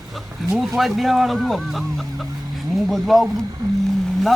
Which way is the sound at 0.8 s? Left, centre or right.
Centre.